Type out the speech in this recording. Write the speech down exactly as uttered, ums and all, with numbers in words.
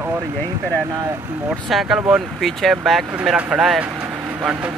और यहीं पे रहना है। मोटरसाइकिल वो पीछे बैक पे मेरा खड़ा है। One two.